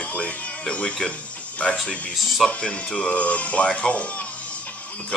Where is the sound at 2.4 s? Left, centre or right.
Centre.